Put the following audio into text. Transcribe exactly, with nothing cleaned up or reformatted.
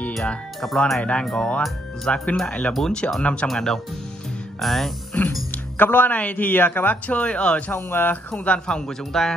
Thì à, cặp loa này đang có giá khuyến mại là bốn triệu năm trăm ngàn đồng. Đấy. Cặp loa này thì các bác chơi ở trong không gian phòng của chúng ta.